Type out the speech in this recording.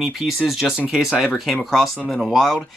Pieces just in case I ever came across them in a wild.